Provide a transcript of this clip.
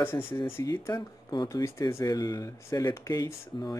Sencillita, como tuviste es el select case, no.